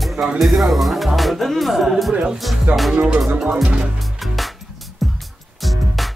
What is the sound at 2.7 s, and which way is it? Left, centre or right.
Music, right.